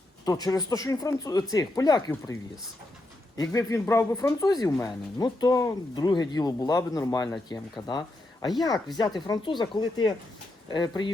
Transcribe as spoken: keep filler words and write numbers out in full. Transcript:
То через те, що він француз... цих поляків привіз. Якби б він брав би французів у мене, ну то друге діло, була б нормальна темка, да? А як взяти француза, коли ти е, приїжджаєш?